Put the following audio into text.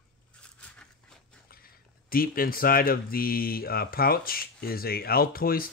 Deep inside of the pouch is a Altoids